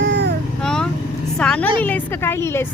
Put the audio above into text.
हं, सानं लिहिलंयस का काय लिहिलंयस?